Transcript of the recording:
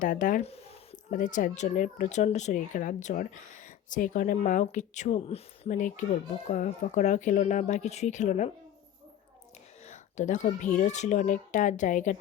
দাদার, আমাদের চারজনের প্রচণ্ড শরীর খারাপ, জ্বর। সেই কারণে মাও কিচ্ছু মানে কী বলবো, পকোড়াও খেলো না বা কিছুই খেলো না। তো দেখো ভিড়ও ছিল অনেকটা, জায়গাটা।